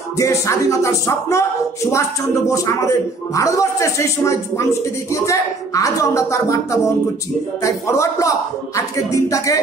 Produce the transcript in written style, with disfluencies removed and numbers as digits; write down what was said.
যে স্বাধীনতার স্বপ্ন সুভাষচন্দ্র বোস আমাদের ভারতবর্ষের সেই সময় মানুষকে দেখিয়েছে, আজও আমরা তার বার্তা বহন করছি। তাই ফরওয়ার্ড ব্লক আজকের দিনটাকে।